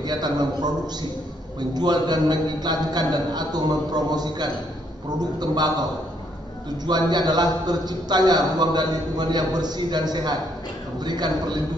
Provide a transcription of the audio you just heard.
Kegiatan memproduksi, menjual dan mengiklankan dan atau mempromosikan produk tembakau. Tujuannya adalah terciptanya ruang dan lingkungan yang bersih dan sehat, memberikan perlindungan.